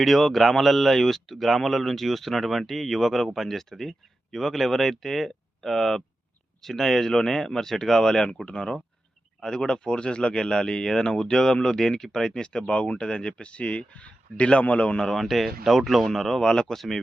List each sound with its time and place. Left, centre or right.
0.0 s speech: centre; by 14.9 s left
15.1 s speech: centre
16.4 s speech: centre
16.7 s speech: centre